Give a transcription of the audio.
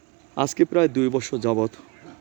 আজকে প্রায় 2 বছর যাবৎ।